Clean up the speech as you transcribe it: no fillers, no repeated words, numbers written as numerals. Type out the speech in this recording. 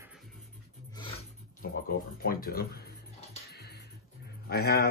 I'll walk over and point to them. I have